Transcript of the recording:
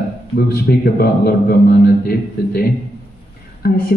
We'll speak about Lord Vamanadev today.